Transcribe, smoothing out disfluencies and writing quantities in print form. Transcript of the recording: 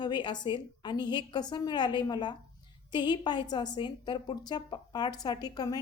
हवे असेल आणि हे कसं मिळाले मला तेही पाहायचं असेल तर पुढच्या पार्टसाठी कमेंट.